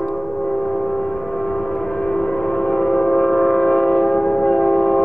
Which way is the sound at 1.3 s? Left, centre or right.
Left.